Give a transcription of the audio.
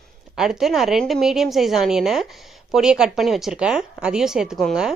அடுத்து நான் 2 medium size ஆனியனை பொடியை கட் பண்ணி வச்சுருக்கேன், அதையும் சேர்த்துக்கோங்க.